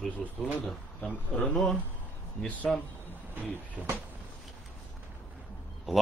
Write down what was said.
Производства Лада. Там Рено, Nissan и все.